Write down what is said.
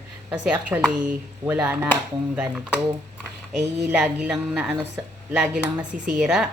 Kasi actually, wala na akong ganito. Eh, lagi lang na ano, lagi lang nasisira.